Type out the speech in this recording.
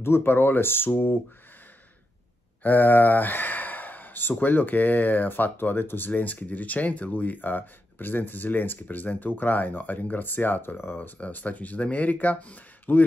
Due parole su quello che ha detto Zelensky di recente. Lui, presidente Zelensky, presidente ucraino, ha ringraziato Stati Uniti d'America. Lui